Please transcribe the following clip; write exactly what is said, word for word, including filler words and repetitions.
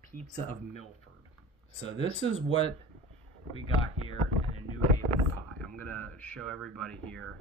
Pizza of Milford. So this is what we got here in a New Haven pie. I'm gonna show everybody here.